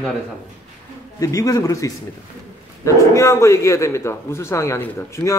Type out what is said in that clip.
우리나라에서 하면. 근데 미국에서는 그럴 수 있습니다. 자, 중요한 거 얘기해야 됩니다. 우수사항이 아닙니다. 중요한.